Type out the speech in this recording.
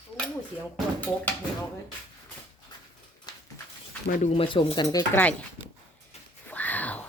โอ้เสียงโคตรโคกพี่น้องเอ้ย มาดูมาชมกันใกล้ๆ ว้าว